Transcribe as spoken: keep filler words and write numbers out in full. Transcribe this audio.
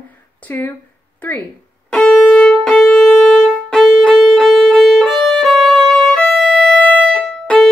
Two, three.